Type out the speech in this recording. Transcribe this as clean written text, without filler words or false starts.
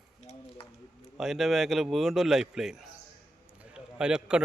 അതിന്റെ ബാക്കിൽ വീണ്ടും ലൈഫ് ലൈൻ. അതിലൊക്കെ.